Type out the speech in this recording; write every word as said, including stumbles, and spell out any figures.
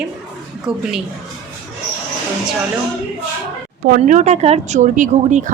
ঘুগনি। তো চলো। পনেরো টাকার চর্বি ঘুগনি।